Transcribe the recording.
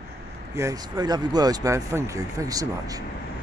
Yeah, it's very lovely words, man. Thank you. Thank you so much.